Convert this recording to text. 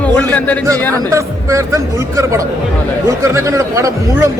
മുകളിൽ എന്തെങ്കിലും ചെയ്യാനുണ്ട്? 100% ദുൽഖർ പടം. ദുൽഖറിനെ കണ്ട പടം മുഴുവൻ.